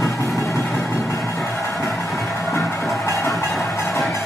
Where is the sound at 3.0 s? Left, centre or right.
Left.